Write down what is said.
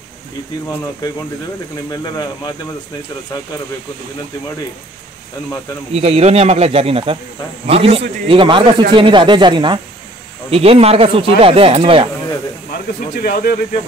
ಈ ತೀರ್ಮಾನ ಕೈಗೊಂಡಿದ್ದೇವೆ. ಅದಕ್ಕೆ ನಿಮ್ಮೆಲ್ಲರ ಮಾಧ್ಯಮದ ಸ್ನೇಹಿತರ ಸಹಕಾರ ಬೇಕು ಅಂತ ವಿನಂತಿ ಮಾಡಿ ನನ್ನ ಮಾತನ್ನು. ಈಗ ಇರೋ ನಿಯಮಗಳೇ ಜಾರಿನಾ ಸರ್? ಈಗ ಮಾರ್ಗಸೂಚಿ ಏನಿದೆ ಅದೇ ಜಾರಿನಾ? ಈಗ ಏನ್ ಮಾರ್ಗಸೂಚಿ ಇದೆ ಅದೇ ಅನ್ವಯ? ಮಾರ್ಗಸೂಚಿ ಯಾವುದೇ ರೀತಿಯ.